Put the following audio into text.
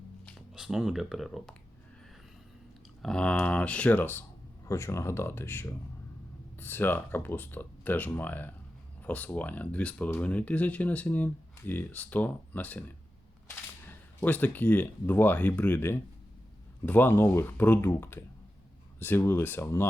Основу для переробки. Ще раз хочу нагадати, що ця капуста теж має фасування 2500 насінин і 100 насінин. Ось такі два гібриди, два нових продукти з'явилися в